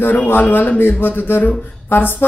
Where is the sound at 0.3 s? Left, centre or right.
Left.